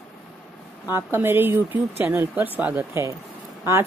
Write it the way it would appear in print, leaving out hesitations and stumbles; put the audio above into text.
आपका मेरे YouTube channel पर स्वागत है। आज।